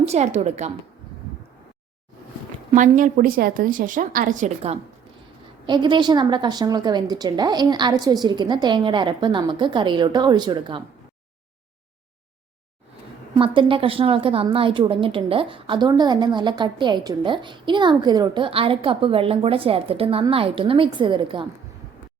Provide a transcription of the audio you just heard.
ചേർത്ത് കൊടുക്കാം. മഞ്ഞൾപ്പൊടി ചേർത്തതിന് ശേഷം അരച്ചെടുക്കാം. ഏകദേശം നമ്മുടെ കഷ്ണങ്ങളൊക്കെ വെന്തിട്ടുണ്ട്. ഇനി അരച്ചു വെച്ചിരിക്കുന്ന തേങ്ങയുടെ അരപ്പ് നമുക്ക് കറിയിലോട്ട് ഒഴിച്ചു കൊടുക്കാം. മത്തന്റെ കഷ്ണങ്ങളൊക്കെ നന്നായിട്ട് ഉടഞ്ഞിട്ടുണ്ട്. അതുകൊണ്ട് തന്നെ നല്ല കട്ടിയായിട്ടുണ്ട്. ഇനി നമുക്കിതിലോട്ട് അര കപ്പ് വെള്ളം കൂടെ ചേർത്തിട്ട് നന്നായിട്ടൊന്ന് മിക്സ് ചെയ്തെടുക്കാം.